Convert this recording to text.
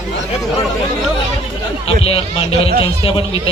आपल्या मान्यवरांच्या हस्ते आपण.